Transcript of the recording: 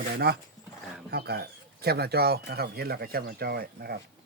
ได้เนาะ ครับ เฮาก็แคปหน้าจอเอานะครับ เห็นแล้วก็แคปหน้าจอไว้นะครับ